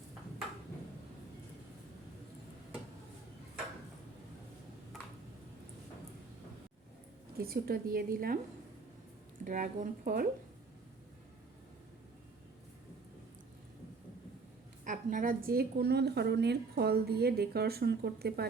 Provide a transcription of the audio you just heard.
কিছুটা দিয়ে দিলাম ড্রাগন ফল। আপনারা যে কোনো ধরনের ফল দিয়ে ডেকোরেশন করতে পারেন।